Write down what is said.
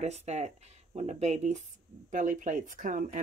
That when the baby's belly plates come and